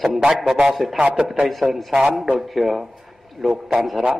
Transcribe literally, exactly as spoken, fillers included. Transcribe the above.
សម្ដេចបវរសេដ្ឋាធិបតីសឺនសាន ដូចជាលោកតានសារៈ។